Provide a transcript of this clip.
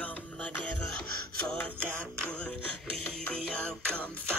I never thought that would be the outcome.